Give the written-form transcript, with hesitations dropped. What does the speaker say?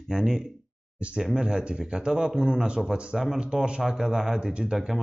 يعني استعمال هاتفك. تضغط من هنا سوف تستعمل torch هكذا عادي جدا كما.